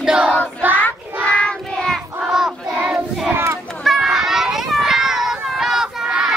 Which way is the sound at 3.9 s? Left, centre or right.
Centre.